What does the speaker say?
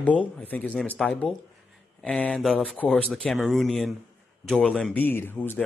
I think his name is Thybulle. And, of course, the Cameroonian Joel Embiid, who's their